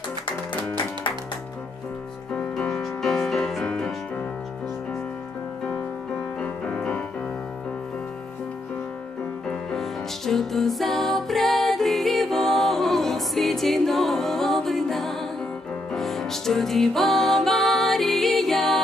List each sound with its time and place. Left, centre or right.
2.8 s music: centre
6.6 s music: centre
9.5 s music: centre